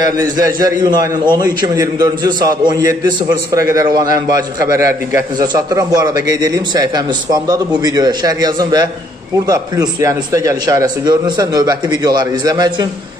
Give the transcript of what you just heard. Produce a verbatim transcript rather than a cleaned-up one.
Dəyərli izləyicilər, iyun ayının onu iki min iyirmi dördüncü il saat on yeddi sıfır sıfıra qədər olan ən vacib xəbərləri diqqətinizə çatdırıram. Bu arada qeyd eləyim, səhifəmiz spamdadır. Bu videoya şərh yazın və burada plus, yəni üstəgəl işarəsi görünürsə, növbəti videoları izləmək üçün